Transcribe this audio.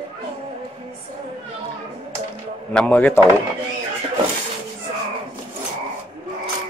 50 cái tụ.